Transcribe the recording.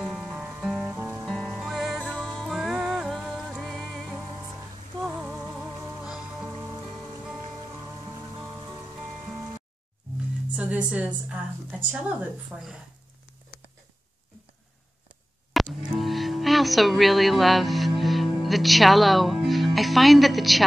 Where the world is born. So this is a cello loop for you. I also really love the cello. I find that the cello